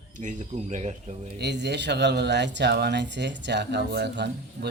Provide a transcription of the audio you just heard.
এই যে কুমড়া গাছটা। এই যে সকালবেলায় চা বানাইছে, চা খাবো এখন।